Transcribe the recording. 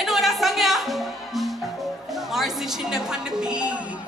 You know that song, yeah? Marcy Chin up on the beat.